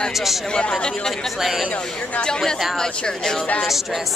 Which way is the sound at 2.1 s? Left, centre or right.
Centre.